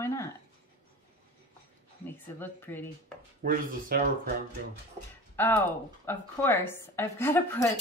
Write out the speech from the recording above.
Why not? Makes it look pretty. Where does the sauerkraut go? Oh, of course. I've got to put